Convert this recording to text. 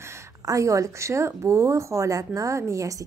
Ayol kishi bu holatni miyasiga.